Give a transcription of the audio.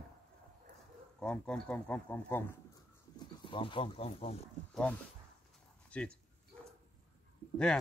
Come, come, come, come, come, come. Come, come, come, come, come. Sit. There.